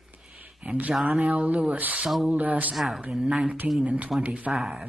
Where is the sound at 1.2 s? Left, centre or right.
Right.